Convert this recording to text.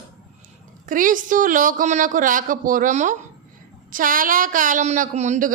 క్రీస్తు లోకమునకు రాక పూర్వము చాలా కాలమునకు ముందుగా.